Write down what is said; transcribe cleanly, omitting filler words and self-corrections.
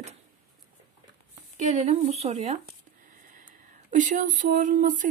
Gelelim bu soruya. Işığın soğurulması.